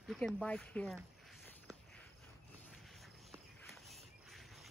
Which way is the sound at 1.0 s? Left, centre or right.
Centre.